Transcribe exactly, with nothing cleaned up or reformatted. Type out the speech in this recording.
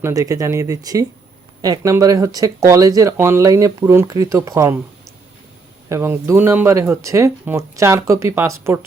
আপনাদেরকে জানিয়ে দিচ্ছি। এক নম্বরে হচ্ছে কলেজের অনলাইনে পূরণকৃত ফর্ম এবং দু নম্বরে হচ্ছে মোট চার কপি পাসপোর্ট।